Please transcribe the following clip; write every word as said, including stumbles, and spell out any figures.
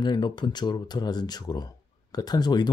높은 측으로부터 낮은 측으로. 그러니까 탄소가 이동.